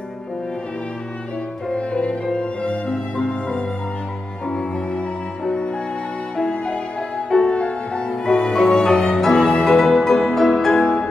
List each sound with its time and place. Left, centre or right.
1.7 s music: left